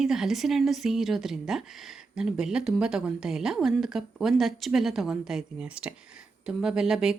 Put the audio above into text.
ಇದು ಹಲಸಿನ ಹಣ್ಣು ಸಿಹಿ ಇರೋದ್ರಿಂದ ನಾನು ಬೆಲ್ಲ ತುಂಬ ತೊಗೊತಾ ಇಲ್ಲ, ಒಂದು ಕಪ್, ಒಂದು ಅಚ್ಚು ಬೆಲ್ಲ ತೊಗೊತಾ ಇದ್ದೀನಿ ಅಷ್ಟೇ. ತುಂಬ ಬೆಲ್ಲ ಬೇಕು.